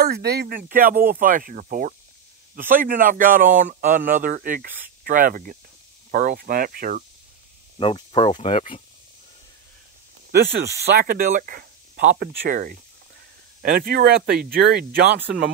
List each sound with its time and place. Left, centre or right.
0.0 s a man's voice: right
7.8 s speech: centre
10.3 s a man's voice: right